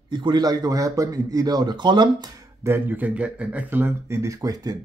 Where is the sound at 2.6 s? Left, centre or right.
Right.